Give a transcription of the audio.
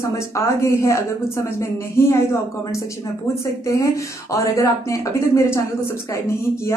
समझ आ गई है। अगर कुछ समझ में नहीं आई तो आप कमेंट सेक्शन में पूछ सकते हैं। और अगर आपने अभी तक मेरे चैनल को सब्सक्राइब नहीं किया।